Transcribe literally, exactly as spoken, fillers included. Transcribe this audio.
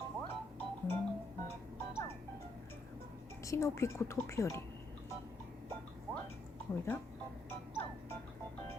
음. 키노피코 토피어리. 거기다.